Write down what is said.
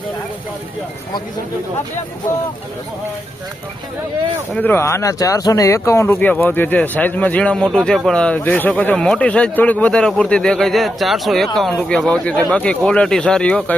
તો મિત્રો, આના 451 રૂપિયા ભાવ થયો છે. સાઈઝમાં ઝીણા મોટું છે, પણ જોઈ શકો છો, મોટી સાઈઝ થોડીક વધારે પૂરતી દેખાય છે. 451 રૂપિયા ભાવ થયો છે. બાકી ક્વોલિટી સારી હો. કઈ.